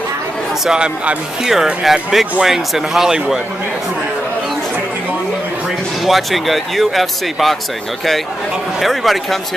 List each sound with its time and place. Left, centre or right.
0.7 s speech: centre
1.8 s speech: centre
6.0 s speech: centre
8.7 s speech: centre